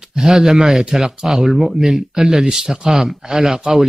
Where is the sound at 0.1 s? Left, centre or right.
Centre.